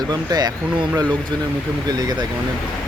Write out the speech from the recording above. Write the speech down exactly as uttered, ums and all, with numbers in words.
অ্যালবামটা এখনও আমরা লোকজনের মুখে মুখে লেগে থাকে, মানে।